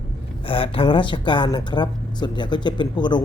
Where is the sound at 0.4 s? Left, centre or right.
Left.